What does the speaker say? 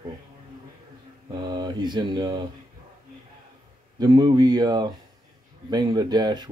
He's in the movie Bangladesh.